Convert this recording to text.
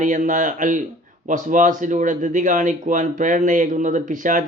എന്നാൽ വസ്വാസിലൂടെ ധൃതി കാണിക്കുവാൻ പ്രേരണയേകുന്നത് പിശാച്.